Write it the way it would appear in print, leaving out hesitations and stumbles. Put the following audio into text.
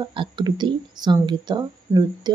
ଆକୃତି, ସଙ୍ଗୀତ, ନୃତ୍ୟ।